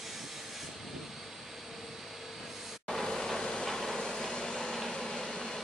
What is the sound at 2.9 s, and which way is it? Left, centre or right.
Vehicle, centre.